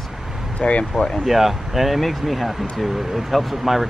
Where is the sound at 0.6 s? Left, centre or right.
Left.